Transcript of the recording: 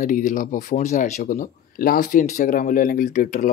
രീതിയിലുള്ള പെർഫോമൻസ് കാഴ്ചവെക്കുന്നു. ലാസ്റ്റ് ഇൻസ്റ്റാഗ്രാമിലോ അല്ലെങ്കിൽ ട്വിറ്ററിലോ.